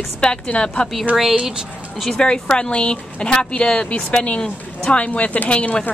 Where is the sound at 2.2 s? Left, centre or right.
Left.